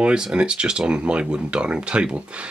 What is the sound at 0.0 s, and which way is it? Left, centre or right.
Speech, centre.